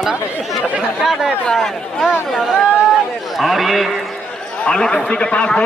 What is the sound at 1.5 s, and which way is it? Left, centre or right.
A man's voice, centre.